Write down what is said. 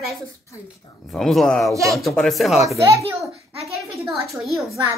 Versus Plankton. Vamos lá, o Gente, Plankton parece ser rápido, hein? Você viu naquele vídeo do Hot Wheels lá?